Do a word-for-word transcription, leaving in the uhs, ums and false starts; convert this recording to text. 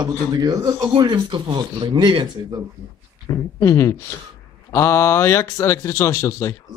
Albo coś takiego. No, ogólnie wszystko w porządku, tak mniej więcej. Dobra. Mhm. A jak z elektrycznością tutaj?